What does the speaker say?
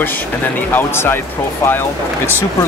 And then the outside profile. It's super